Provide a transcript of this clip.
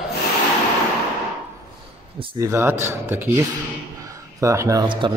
سليفات تكييف، فإحنا اضطرينا.